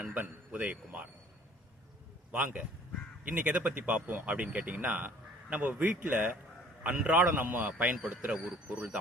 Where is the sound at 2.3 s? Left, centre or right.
Right.